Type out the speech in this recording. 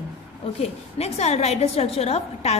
Okay, next I'll write the structure of